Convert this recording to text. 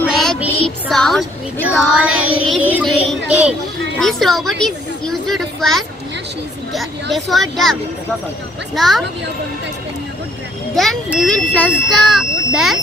Make beep sound with all LED blinking. This robot is used for defer duck. Now, then we will press the bell.